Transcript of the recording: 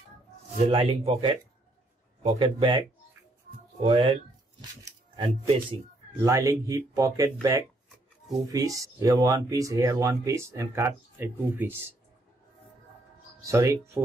The lining pocket, pocket bag, oil and pacing. Lining hip pocket bag, 2 piece, here 1 piece, here 1 piece, and cut a 2 piece. Sorry, 4.